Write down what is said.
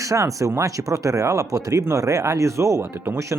Шанси в матчі проти Реала потрібно реалізовувати, тому що